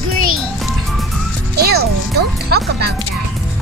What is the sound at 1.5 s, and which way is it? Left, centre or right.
Music, right.